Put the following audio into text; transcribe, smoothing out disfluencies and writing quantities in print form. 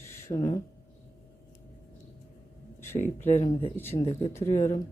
Şunu, şu iplerimi de içinde götürüyorum.